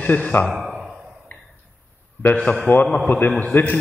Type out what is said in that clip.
Cessar. Dessa forma, podemos definir.